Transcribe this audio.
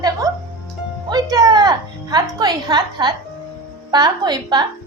দেখো ওইটা। হাত কই? হাত হাত। পা কই? পা।